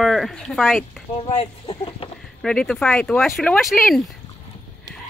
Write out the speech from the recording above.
Fight. For right. Ready to fight. Wash, wash, Lin.